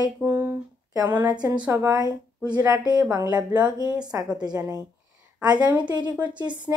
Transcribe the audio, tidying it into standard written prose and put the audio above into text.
আলাইকুম, কেমন আছেন সবাই? গুজরাটে বাংলা ব্লগে স্বাগত জানাই। আজ আমি তৈরি করছি।